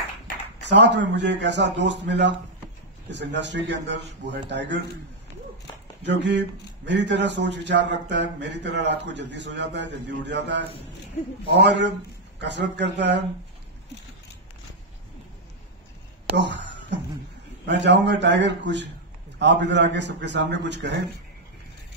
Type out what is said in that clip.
साथ में मुझे एक ऐसा दोस्त मिला इस इंडस्ट्री के अंदर, वो है टाइगर, जो कि मेरी तरह सोच विचार रखता है, मेरी तरह रात को जल्दी सो जाता है, जल्दी उठ जाता है और कसरत करता है। तो मैं चाहूंगा टाइगर कुछ आप इधर आके सबके सामने कुछ कहें।